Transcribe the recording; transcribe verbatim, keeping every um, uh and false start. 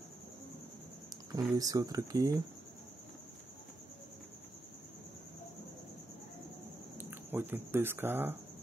Vamos ver esse outro aqui. oitenta e dois K.